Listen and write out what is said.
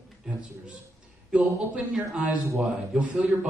Dancers. You'll open your eyes wide. You'll feel your body.